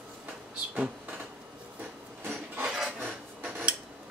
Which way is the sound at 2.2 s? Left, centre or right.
Right.